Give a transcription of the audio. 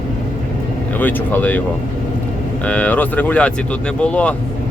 Вичухали його. Розрегуляції тут не було.